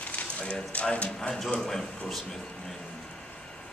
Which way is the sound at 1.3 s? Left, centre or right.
Centre.